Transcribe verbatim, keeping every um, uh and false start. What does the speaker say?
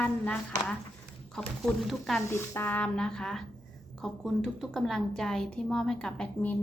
านนะคะ ขอบคุณทุกการติดตามนะคะ ขอบคุณทุกๆกำลังใจที่มอบให้กับแอดมิน